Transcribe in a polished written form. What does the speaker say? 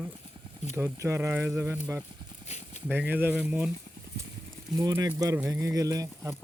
ধৈর্য হারা হয়ে যাবেন বা ভেঙে যাবে মন। মন একবার ভেঙে গেলে।